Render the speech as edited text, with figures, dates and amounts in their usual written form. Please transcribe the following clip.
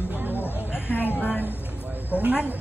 Hai bên cũng nói.